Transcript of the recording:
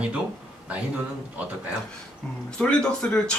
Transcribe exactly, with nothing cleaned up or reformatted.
난이도? 난이도는 어떨까요? 음, 솔리드웍스를.